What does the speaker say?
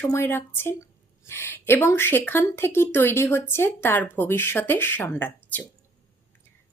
সময় রাখছেন এবং সেখান থেকেই তৈরি হচ্ছে তার ভবিষ্যতের সাম্রাজ্য।